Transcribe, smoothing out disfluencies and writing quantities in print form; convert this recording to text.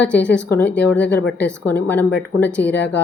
చేసేసుకొని దేవుడి దగ్గర పెట్టేసుకొని మనం పెట్టుకున్న చీర.